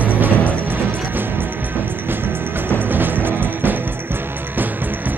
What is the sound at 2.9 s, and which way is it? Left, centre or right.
Music, right.